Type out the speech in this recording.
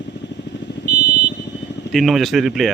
3 নম্বর জার্সির প্লেয়ার।